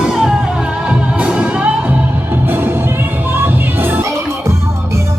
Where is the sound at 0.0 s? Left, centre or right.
Centre; by 4.0 s right.